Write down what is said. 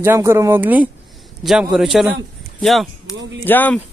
Jump करो Mowgli, jump करो, चलो जाओ जंप।